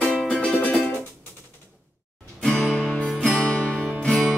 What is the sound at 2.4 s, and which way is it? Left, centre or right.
Music, centre.